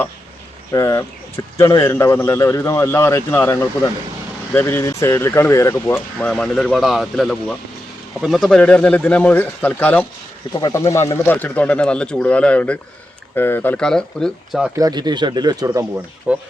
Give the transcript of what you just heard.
ചുറ്റാണ് വേരുണ്ടാവുക എന്നുള്ളതല്ല, ഒരുവിധം എല്ലാ വെറൈറ്റി നാരങ്ങൾക്കും തന്നെ ഇതേ രീതിയിൽ സൈഡിലേക്കാണ് വേരൊക്കെ പോവുക, മണ്ണിൽ ഒരുപാട് ആഴത്തിലല്ല പോവുക. അപ്പോൾ ഇന്നത്തെ പരിപാടി പറഞ്ഞാൽ ഇതിനെ നമ്മൾ തൽക്കാലം ഇപ്പോൾ പെട്ടെന്ന് മണ്ണിൽ നിന്ന് പറിച്ചെടുത്തോണ്ട് തന്നെ നല്ല ചൂടുകാലമായതുകൊണ്ട് തൽക്കാലം ഒരു ചാക്കിലാക്കിയിട്ട് ഈ ഷെഡിൽ വെച്ച് കൊടുക്കാൻ പോവാണ്. അപ്പോൾ